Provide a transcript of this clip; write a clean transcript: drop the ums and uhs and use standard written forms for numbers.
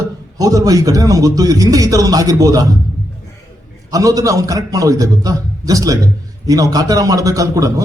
ಹೌದಲ್ವಾ, ಈ ಘಟನೆ ನಮ್ಗೆ ಗೊತ್ತು, ಇದ್ರ ಹಿಂದೆ ಈ ಥರದೊಂದು ಆಗಿರ್ಬೋದಾ ಅನ್ನೋದನ್ನ ಅವ್ನು ಕನೆಕ್ಟ್ ಮಾಡೋ ಇದೆ ಗೊತ್ತಾ? ಜಸ್ಟ್ ಲೈಕ್ ಈಗ ನಾವು ಕಾಟೇರ ಮಾಡ್ಬೇಕಾದ್ರೂ ಕೂಡ.